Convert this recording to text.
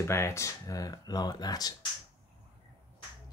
About like that.